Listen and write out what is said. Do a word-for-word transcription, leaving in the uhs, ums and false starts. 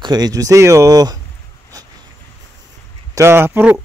해주세요. 자, 앞으로.